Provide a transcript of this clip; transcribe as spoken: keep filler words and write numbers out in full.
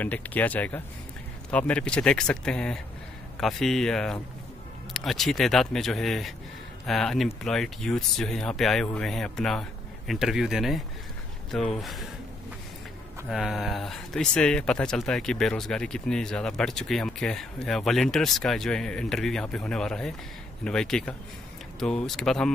Conduct किया जाएगा। तो आप मेरे पीछे देख सकते हैं, काफ़ी अच्छी तादाद में जो है अनएम्प्लॉयड यूथ्स जो है यहाँ पे आए हुए हैं अपना इंटरव्यू देने। तो आ, तो इससे ये पता चलता है कि बेरोज़गारी कितनी ज़्यादा बढ़ चुकी है। हम के वॉलंटियर्स का जो इंटरव्यू यहाँ पे होने वाला है एन वाई के का। तो उसके बाद हम।